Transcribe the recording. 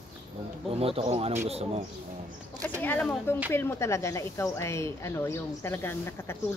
Bumoto kung anong gusto mo. Oo. Kasi alam mo, kung feel mo talaga na ikaw ay ano, yung talagang nakakatulong.